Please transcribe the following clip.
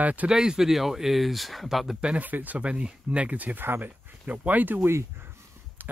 Today's video is about the benefits of any negative habit. You know, why do we